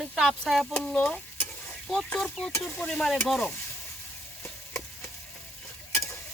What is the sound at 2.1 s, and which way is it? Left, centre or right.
Speech, centre.